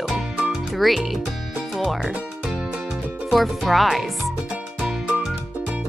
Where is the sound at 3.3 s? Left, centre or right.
Centre.